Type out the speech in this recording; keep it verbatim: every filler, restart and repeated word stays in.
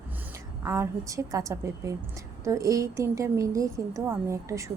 আর হচ্ছে কাঁচা পেঁপে। তো এই তিনটা মিলিয়ে কিন্তু আমি একটা।